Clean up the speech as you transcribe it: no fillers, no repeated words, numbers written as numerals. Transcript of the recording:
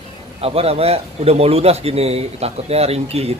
Apa namanya, udah mau lunas gini, takutnya ringkih gitu.